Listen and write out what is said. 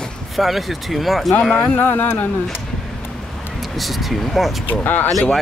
Fam, this is too much, No, man, no. This is too much, bro. So why